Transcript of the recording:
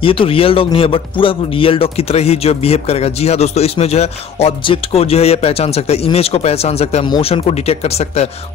ये तो real dog नहीं है बट पूरा रियल डॉग की तरह ही जो बिहेव करेगा। जी हाँ दोस्तों, इसमें जो है ऑब्जेक्ट को जो है ये पहचान सकता है, इमेज को पहचान सकता है, मोशन को डिटेक्ट कर सकता है।